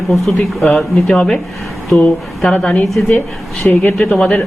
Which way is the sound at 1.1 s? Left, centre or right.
Centre.